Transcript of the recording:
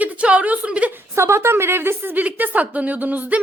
Çağırıyorsun, bir de sabahtan beri evde siz birlikte saklanıyordunuz değil mi?